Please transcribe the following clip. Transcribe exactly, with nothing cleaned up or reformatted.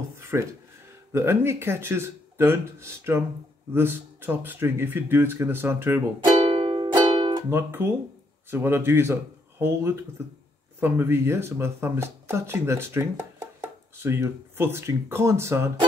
Fret. The only catch is don't strum this top string. If you do, it's gonna sound terrible. Not cool. So what I do is I hold it with the thumb over here, so my thumb is touching that string, so your fourth string can't sound.